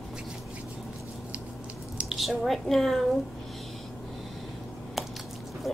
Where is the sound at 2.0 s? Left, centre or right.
Centre.